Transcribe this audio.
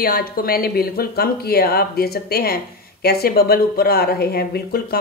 आंच को मैंने बिल्कुल कम किया, आप देख सकते हैं कैसे बबल ऊपर आ रहे हैं, बिल्कुल कम।